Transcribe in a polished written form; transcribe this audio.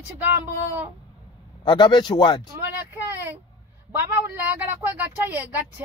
Ekigambo. Agaba ekiwaadi. Muleke, bw'aba awulira ayagala kwegatta, yeegatte.